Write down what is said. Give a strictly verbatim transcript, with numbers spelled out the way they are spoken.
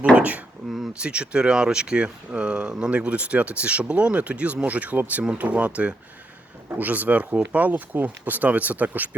Будуть м, ці чотири арочки, е, на них будуть стояти ці шаблони, тоді зможуть хлопці монтувати уже зверху опалубку, поставиться також.